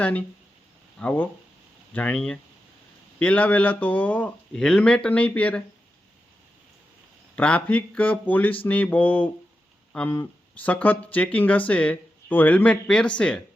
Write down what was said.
આની? આવો જાણીએ. પહેલાં વહેલાં તો હેલ્મેટ નહીં પહેરે. ટ્રાફિક પોલીસની બહુ આમ સખત ચેકિંગ હશે તો હેલ્મેટ પહેરશે.